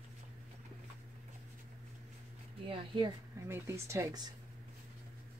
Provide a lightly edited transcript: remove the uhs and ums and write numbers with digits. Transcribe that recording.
Yeah, here, I made these tags.